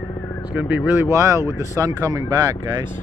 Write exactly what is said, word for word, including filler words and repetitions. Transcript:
It's gonna be really wild with the sun coming back, guys.